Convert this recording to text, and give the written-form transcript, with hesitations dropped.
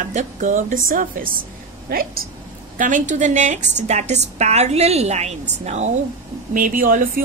The curved surface, right? Coming to the next, that is parallel lines. Now maybe all of you